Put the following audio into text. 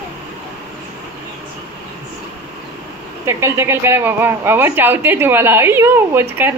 चक्कल चक्कल करा बाबा, बाबा चावते तुम्हाला. अय्यो वचकार.